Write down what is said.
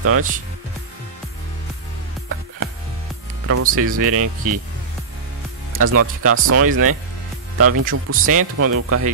Bastante. Para vocês verem aqui as notificações, né? Tá 21% quando eu carreguei.